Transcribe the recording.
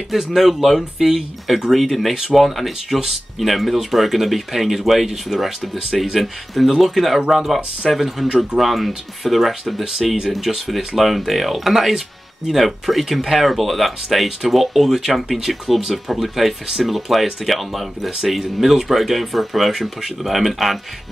If there's no loan fee agreed in this one, and it's just, you know, Middlesbrough are going to be paying his wages for the rest of the season, then they're looking at around about 700 grand for the rest of the season just for this loan deal. And that is, you know, pretty comparable at that stage to what other Championship clubs have probably paid for similar players to get on loan for this season. Middlesbrough are going for a promotion push at the moment, and